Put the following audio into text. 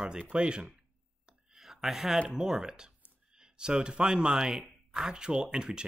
Of the equation. I had more of it. So to find my actual entropy